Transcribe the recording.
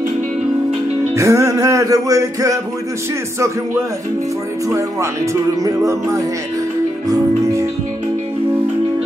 And I had to wake up with the shit soaking wet and the freight train running through the middle of my head. Only you.